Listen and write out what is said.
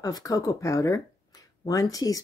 Of cocoa powder, 1 teaspoon.